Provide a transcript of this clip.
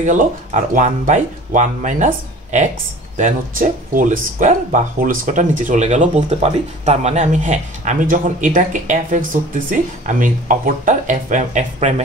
গেল, আর 1 by 1 minus x, then হচ্ছে whole square বা হোল স্কোয়ারটা নিচে চলে গেল বলতে পারি। তার মানে আমি যখন এটাকে এফ এক্স ধরতেছি, আমি অপরটার এফ প্রাইম।